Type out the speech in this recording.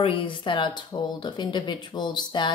Stories that are told of individuals that